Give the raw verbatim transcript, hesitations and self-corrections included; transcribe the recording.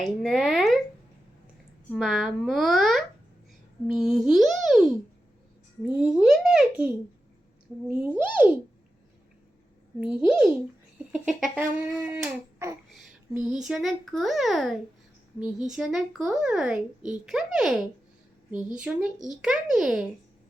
তাই না মামা? মিহি মিহি নাকি? মিহি মিহি মিহি সোনা কই? মিহি সোনা কই? এখানে মিহি সোনা, এখানে।